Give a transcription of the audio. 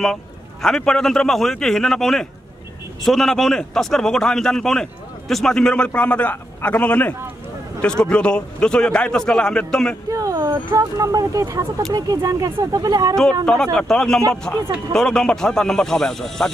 हामी प्रजातन्त्रमा हो कि हिँड्न नपाउने, सोध्न नपाउने, तस्कर भएको ठाउँ हामी जान नपाउने, त्यसमाथि मेरोमाथि प्राणमाथि आक्रमण गर्ने, त्यसको विरोध हो। दोस्रो, यो गाई तस्करलाई हामीले एकदमै त्यो ट्रक नम्बर केही थाहा छ तपाईँलाई? के जानकारी छ तपाईँले? त्यो ट्रक नम्बर थाहा, नम्बर थाहा भइहाल्छ साथी।